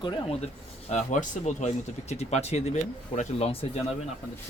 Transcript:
করে আমাদের হোয়াটসঅ্যাপ অথবা এই মতো পিকচারটি পাঠিয়ে দিবেন, প্রোডাক্টের লং সাইজ জানাবেন আপনাদের।